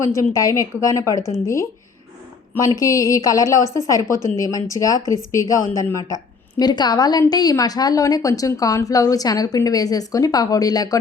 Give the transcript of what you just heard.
కొంచెం టైం ఎక్కువగానే పడుతుంది. మనకి ఈ కలర్లో వస్తే సరిపోతుంది, మంచిగా క్రిస్పీగా ఉందన్నమాట. మీరు కావాలంటే ఈ మసాలాలోనే కొంచెం కార్న్ఫ్లవర్, శనగపిండి వేసేసుకొని పకోడీలాగా.